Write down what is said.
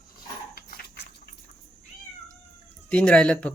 तीन राहिल्यात फक्त.